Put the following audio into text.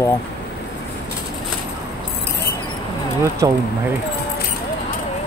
我都做唔起。